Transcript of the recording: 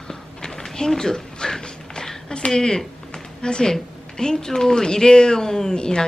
행주. 사실 행주 일회용이랑.